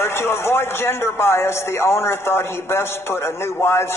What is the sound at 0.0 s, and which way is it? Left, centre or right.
A man's voice, left.